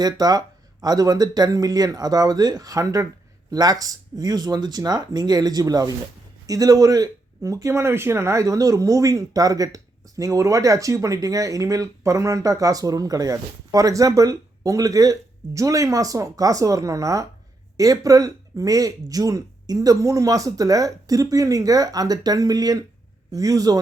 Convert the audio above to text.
சேர்த்தா அது வந்து 10 மில்லியன், அதாவது 100 லேக்ஸ் வியூஸ் வந்துச்சுன்னா நீங்கள் எலிஜிபிள் ஆவீங்க. இதில் ஒரு முக்கியமான விஷயம் என்னென்னா, இது வந்து ஒரு மூவிங் டார்கெட். நீங்கள் ஒரு வாட்டி அச்சீவ் பண்ணிட்டீங்க, இனிமேல் பர்மனெண்ட்டாக காசு வரும்னு கிடையாது. ஃபார் எக்ஸாம்பிள், உங்களுக்கு ஜூலை மாதம் காசு வரணும்னா ஏப்ரல், மே, ஜூன் இந்த 3 மாதத்தில் திருப்பியும் நீங்கள் அந்த 10 மில்லியன் வியூஸை.